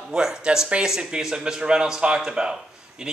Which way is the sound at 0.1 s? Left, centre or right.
Centre.